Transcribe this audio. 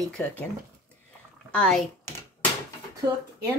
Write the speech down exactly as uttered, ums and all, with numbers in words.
Cooking. I cooked in